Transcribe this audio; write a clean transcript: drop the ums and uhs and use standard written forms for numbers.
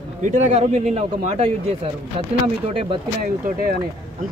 ఈటెల గారు, మీరు నిన్న ఒక మాట యూజ్ చేశారు, సత్తినా మీతోటే బతికినా మీతోటే అని.